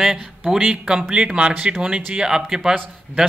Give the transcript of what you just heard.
पूरी complete marksheet होनी चाहिए आपके पास। 10